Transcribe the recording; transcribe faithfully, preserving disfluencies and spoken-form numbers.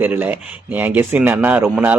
தெரியல. என் கெஸ் என்னன்னா ரொம்ப நாள்.